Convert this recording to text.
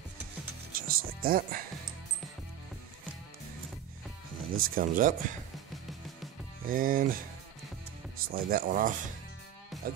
Just like that. And then this comes up. And slide that one off.